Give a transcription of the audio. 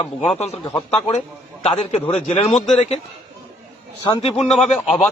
গণতন্ত্রকে হত্যা করে তাদেরকে ধরে জেলের মধ্যে রেখে শান্তিপূর্ণভাবে অবাধ।